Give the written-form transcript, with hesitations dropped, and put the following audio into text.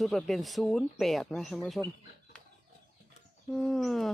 สุดเป็น 08 นะท่านผู้ชม